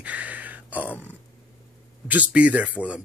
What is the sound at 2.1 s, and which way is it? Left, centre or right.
Speech, right.